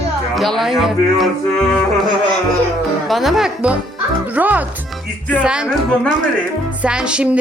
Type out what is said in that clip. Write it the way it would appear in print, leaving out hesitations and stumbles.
Yalan yapıyorsun. Bana bak bu. Rod. İstiyorsanız bundan vereyim. Sen şimdi.